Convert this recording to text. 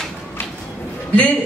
Li.